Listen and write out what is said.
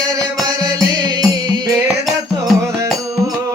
ಮರಲಿ ಭೇದ ತೋರದು.